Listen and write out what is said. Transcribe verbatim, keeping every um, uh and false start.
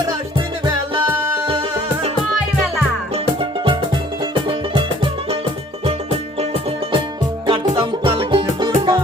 রাত বেলা। কয় বেলা? কাটতাম তাল খেজুর।